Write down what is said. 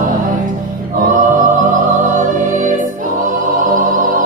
All is calm.